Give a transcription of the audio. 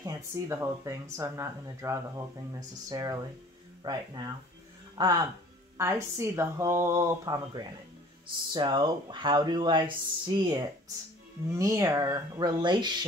Can't see the whole thing, so I'm not going to draw the whole thing necessarily right now. I see the whole pomegranate. So how do I see it near relation?